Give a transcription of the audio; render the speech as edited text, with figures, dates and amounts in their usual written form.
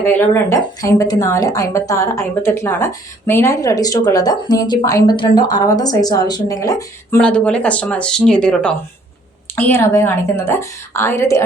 Available ഉണ്ട്. 54, 56, 58-ലാണ് മെയിനായിട്ട് ready stock ഉള്ളത്. നിങ്ങൾക്കിപ്പോൾ 52-ഓ 60-ഓ സൈസ് ആവശ്യമുണ്ടെങ്കിൽ നമ്മളതുപോലെ കസ്റ്റമൈസേഷൻ ചെയ്ത് തരും കേട്ടോ. ഈ ഒരു അബയ കാണിക്കുന്നത് 1000.